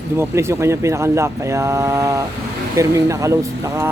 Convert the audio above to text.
Dumaplis yung kanyang pinakang lock, kaya pirming naka-close, naka